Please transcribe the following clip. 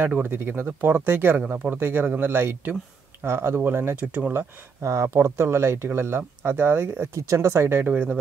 ആയിട്ട് കൊടുത്തിരിക്കുന്നത് പുറത്തേക്ക് ഇറങ്ങുന്ന ലൈറ്റും അതുപോലെ തന്നെ ചുറ്റുമുള്ള പുറത്തുള്ള ലൈറ്റുകളെല്ലാം, അതായത് കിച്ചണിന്റെ സൈഡായിട്ട് വരുന്ന.